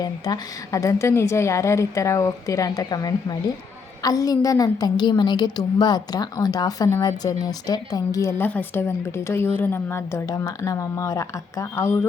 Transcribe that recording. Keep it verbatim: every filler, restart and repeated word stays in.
ಅಂತ. ಅದಂತೂ ನಿಜ. ಯಾರ್ಯಾರು ಈ ಥರ ಹೋಗ್ತೀರಾ ಅಂತ ಕಮೆಂಟ್ ಮಾಡಿ. ಅಲ್ಲಿಂದ ನನ್ನ ತಂಗಿ ಮನೆಗೆ ತುಂಬ ಹತ್ರ, ಒಂದು half an hour journey ಅಷ್ಟೇ. ತಂಗಿ ಎಲ್ಲ ಫಸ್ಟೇ ಬಂದುಬಿಟ್ಟಿದ್ರು. ಇವರು ನಮ್ಮ ದೊಡ್ಡಮ್ಮ, ನಮ್ಮಮ್ಮ ಅವರ ಅಕ್ಕ ಅವರು.